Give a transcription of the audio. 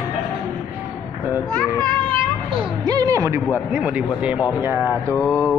Oke. Ya ini mau dibuat, ini mau dibuat nih omnya tuh.